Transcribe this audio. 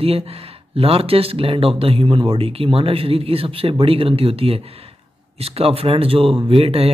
है largest gland of the human body, की मानव शरीर की सबसे बड़ी ग्रंथि होती है। इसका फ्रेंड्स जो वेट है।